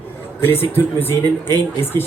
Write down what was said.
Klasik Türk müziğinin en eski